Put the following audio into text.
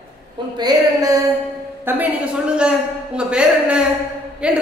உன் பெயர் என்ன? தம்பி நீங்க சொல்லுங்க, உங்க பெயர் என்ன என்று.